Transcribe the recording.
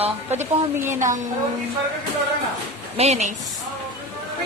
Pwede po humingi ng mayonnaise.